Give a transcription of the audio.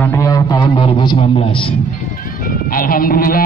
Riau tahun 2019. Alhamdulillah.